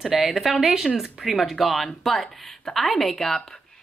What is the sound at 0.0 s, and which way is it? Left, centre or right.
A woman's voice, centre.